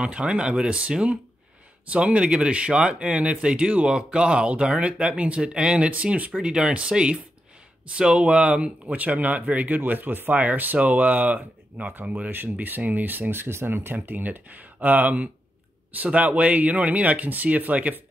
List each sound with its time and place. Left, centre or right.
0.0 s speech: centre